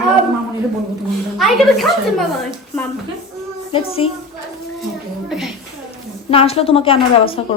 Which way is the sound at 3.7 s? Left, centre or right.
Centre.